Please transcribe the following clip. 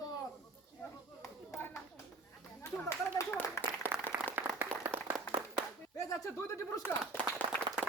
পেয়ে যাচ্ছে দুই দুটি পুরস্কার।